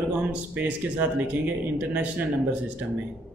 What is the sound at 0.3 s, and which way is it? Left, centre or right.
Speech, right.